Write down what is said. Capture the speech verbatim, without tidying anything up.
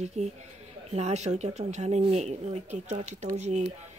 Cái lá sợi cho tròn tràn này nhẹ rồi chỉ cho chị tàu gì.